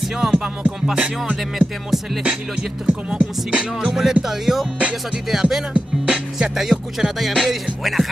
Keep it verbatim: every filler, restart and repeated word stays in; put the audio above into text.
Vamos con pasión, le metemos el estilo y esto es como un ciclón. Yo molesto a Dios y eso a ti te da pena. Si hasta Dios escucha una talla mía y dice, buena.